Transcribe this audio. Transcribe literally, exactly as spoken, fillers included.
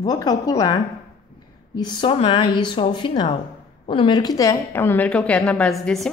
Vou calcular e somar isso ao final. O número que der é o número que eu quero na base decimal.